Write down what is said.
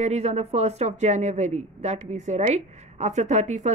Is on the 1st of January, that we say, right? After 31st.